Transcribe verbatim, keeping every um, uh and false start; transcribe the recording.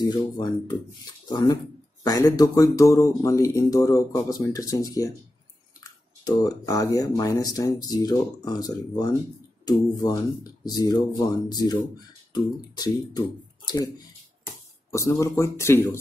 Zero one two. तो हमने पहले दो कोई दो रो मान ली, इन दो रो को आपस में इंटरचेंज किया तो आ गया minus times zero sorry one two one zero one zero two three two, ठीक है। उसने बोला कोई थ्री रो।